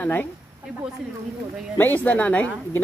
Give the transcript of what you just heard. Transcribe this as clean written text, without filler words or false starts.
Nanay? May isda, nanay?